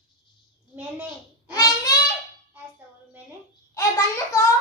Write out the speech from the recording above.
मैंने। मैंने। ऐसा बोलो, मैंने। ए बंद तो।